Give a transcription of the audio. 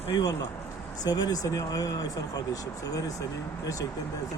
Eyvallah. Severiz seni Ayfer kardeşim. Severiz seni. Gerçekten de sen.